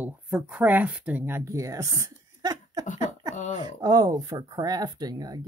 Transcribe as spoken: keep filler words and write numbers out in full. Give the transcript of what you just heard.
For crafting, I guess. Oh. Oh, for crafting, I guess.